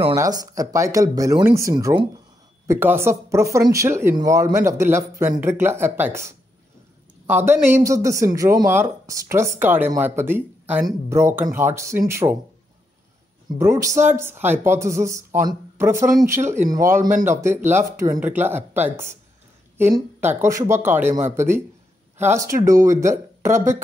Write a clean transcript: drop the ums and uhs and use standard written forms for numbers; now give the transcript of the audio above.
Known as apical ballooning syndrome because of preferential involvement of the left ventricular apex. Other names of the syndrome are stress cardiomyopathy and broken heart syndrome. Broussard's hypothesis on preferential involvement of the left ventricular apex in Takotsubo cardiomyopathy has to do with the trabecular